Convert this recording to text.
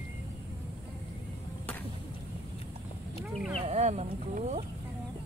Itunya, mamku.